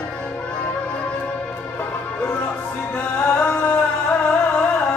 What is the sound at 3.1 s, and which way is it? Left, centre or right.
Music, left.